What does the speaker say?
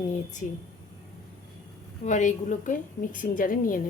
নিয়েছি। এবার এইগুলোকে মিক্সিং জারে নিয়ে নেব।